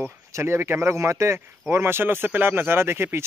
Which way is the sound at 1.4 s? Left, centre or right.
Right.